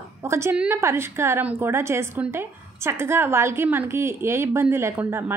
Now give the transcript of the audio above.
ఒక చిన్న పరిష్కారం కూడా చేసుకుంటే చక్కగా వాళ్ళకి మనకి ఏ ఇబ్బంది లేకుండా.